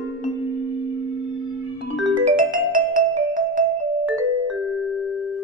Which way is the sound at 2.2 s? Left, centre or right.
Right.